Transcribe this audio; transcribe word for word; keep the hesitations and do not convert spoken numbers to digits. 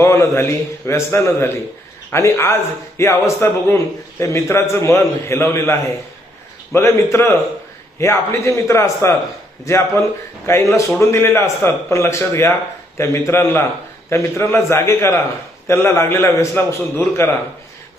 स्वभावानं झाली, व्यसनानं झाली आणि आज ही अवस्था बघून त्या मित्राचं मन हेलावलेलं आहे. बघा, मित्र हे आपले जे मित्र असतात, जे आपण काहींना सोडून दिलेले असतात, पण लक्षात घ्या, त्या मित्रांना त्या मित्रांना जागे करा, त्यांना लागलेल्या व्यसनापासून दूर करा.